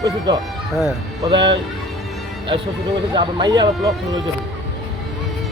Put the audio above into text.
কইছি তো। হ্যাঁ। কোথায় শ্বশুর কইছে যে আপনার মাইয়া আবার লক্ষণ লই যাবে।